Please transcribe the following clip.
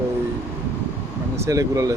ওই মানে ছেলেগুলো।